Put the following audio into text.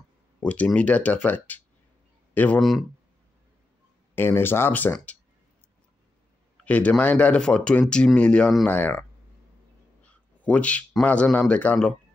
with immediate effect, even in his absence. He demanded for 20 million naira, which Mazi Nnamdi Kanu.